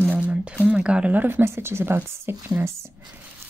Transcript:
Moment. Oh my God, a lot of messages about sickness.